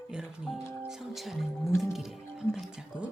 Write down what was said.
여러분이 성취하는 모든 길에 한 발자국.